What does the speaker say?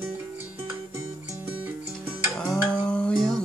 Oh, you'll